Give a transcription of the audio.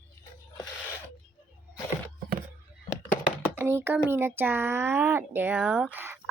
อันนี้ก็มีนะจ๊ะ เดี๋ยว